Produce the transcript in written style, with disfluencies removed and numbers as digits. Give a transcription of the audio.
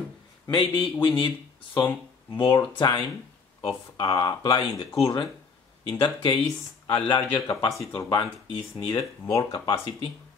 Maybe we need some more time of applying the current. In that case, a larger capacitor bank is needed, more capacity.